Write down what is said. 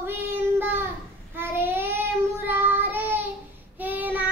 गोविंद हरे मुरारे हे.